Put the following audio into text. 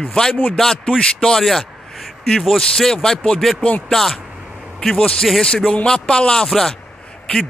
Vai mudar a tua história e você vai poder contar que você recebeu uma palavra que